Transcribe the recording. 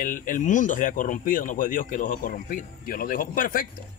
El mundo se había corrompido, no fue Dios que lo dejó corrompido. Dios lo dejó perfecto.